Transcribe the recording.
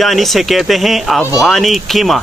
इसे कहते हैं अफगानी कीमा।